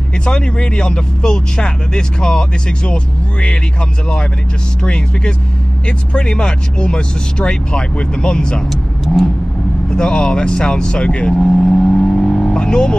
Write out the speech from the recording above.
It's only really under full chat that this car, this exhaust really comes alive and it just screams, because it's pretty much almost a straight pipe with the Monza. But oh, that sounds so good. But normal